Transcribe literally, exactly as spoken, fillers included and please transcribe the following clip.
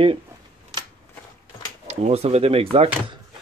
O să vedem exact.